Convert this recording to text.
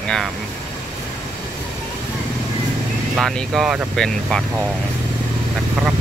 งาม ร้านนี้ก็จะเป็นปลาทอง นะครับ